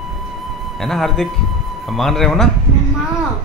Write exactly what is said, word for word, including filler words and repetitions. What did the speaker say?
है ना हार्दिक, हम मान रहे हो ना? मम्मा।